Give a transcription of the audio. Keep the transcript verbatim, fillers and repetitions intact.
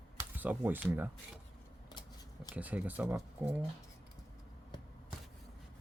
써보고 있습니다. 이렇게 세 개 써봤고.